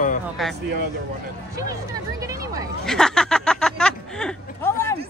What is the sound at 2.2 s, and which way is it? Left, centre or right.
Speech, centre.